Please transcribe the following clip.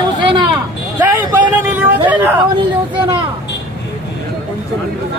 Yuvasena. Jai Pawan Anil Yuvasena. Jai Pawan Yuvasena.